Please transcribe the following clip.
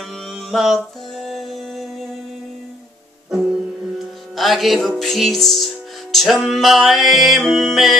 Mother. I gave a piece to my